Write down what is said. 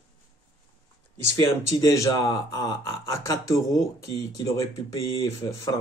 Il se fait un petit déj à 4 euros qu'il aurait pu payer.